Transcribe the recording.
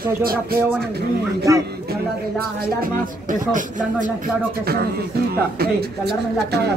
Yo rapeo en el ring, me habla de la alarma, eso la no es claro que se necesita. Ey, la alarma es la cara.